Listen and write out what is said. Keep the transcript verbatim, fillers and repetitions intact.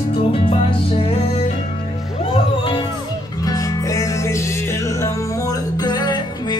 Esto pase. Oh, eres el amor de mi.